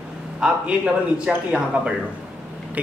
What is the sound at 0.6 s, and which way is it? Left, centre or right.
Speech, right.